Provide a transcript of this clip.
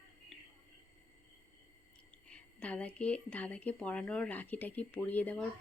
দাদাকে পরানোর রাখি টাখি পরিয়ে দেওয়ার।